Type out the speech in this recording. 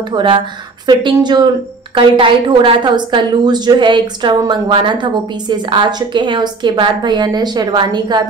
थोड़ा फिटिंग जो कल टाइट हो रहा था उसका लूज जो है एक्स्ट्रा वो मंगवाना था, वो पीसेज आ चुके हैं। उसके बाद भैया ने शेरवानी का